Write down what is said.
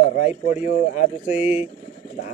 राई पड्यो आज चाहिँ।